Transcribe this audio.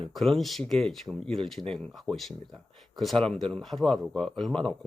그런 식의 지금 일을 진행하고 있습니다. 그 사람들은 하루하루가 얼마나